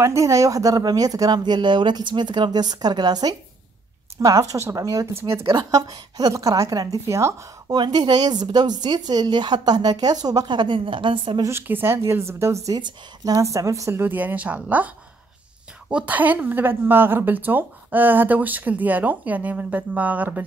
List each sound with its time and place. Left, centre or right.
0.0 s speech: right
4.2 s speech: right
6.3 s a woman's voice: right
7.6 s speech: right
11.6 s a woman's voice: right
12.7 s speech: right
13.4 s a woman's voice: right
14.0 s a woman's voice: right
16.1 s a woman's voice: right